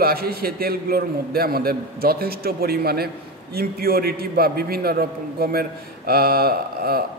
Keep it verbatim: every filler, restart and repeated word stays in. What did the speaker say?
আসে, সে তেলগুলোর মধ্যে আমাদের যথেষ্ট পরিমাণে ইমপিওরিটি বা বিভিন্ন রকমের।